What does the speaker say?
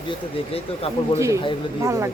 ভিডিওতে দেখলেই তো কাপড় বলে যে ভাই এগুলো দিয়ে দেন। ভালো।